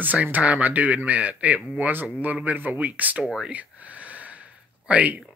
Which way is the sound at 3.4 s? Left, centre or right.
Right.